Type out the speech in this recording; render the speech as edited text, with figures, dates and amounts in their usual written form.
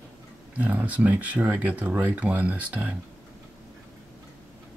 Now let's make sure I get the right one this time.